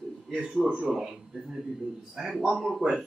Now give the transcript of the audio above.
Yes, sure. I'll definitely do this. I have one more question.